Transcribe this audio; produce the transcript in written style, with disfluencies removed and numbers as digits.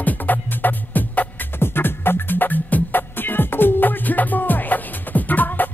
Wicked Mike.